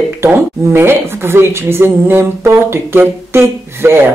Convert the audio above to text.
Lipton, mais vous pouvez utiliser n'importe quel thé vert.